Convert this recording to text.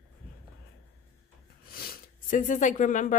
So this is like, remember